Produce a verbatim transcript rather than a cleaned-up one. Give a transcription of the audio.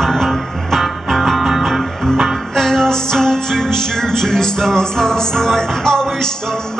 And I saw two shooting stars last night. I wished on.